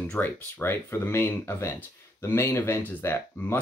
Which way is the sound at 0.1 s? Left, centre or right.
Left.